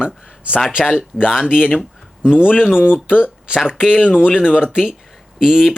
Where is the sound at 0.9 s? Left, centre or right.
Centre.